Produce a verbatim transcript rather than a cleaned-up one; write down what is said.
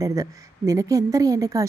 നിനക്ക് എന്തറിയാം എന്റെ കാശ്?